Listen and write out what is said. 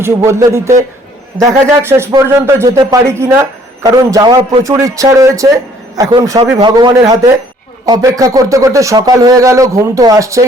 কিছু বদলে দিতে। দেখা যাক শেষ পর্যন্ত যেতে পারি কি না, কারণ যাওয়ার প্রচুর ইচ্ছা রয়েছে। এখন সবই ভগবানের হাতে। অপেক্ষা করতে করতে সকাল হয়ে গেল, ঘুম তো আসছেই।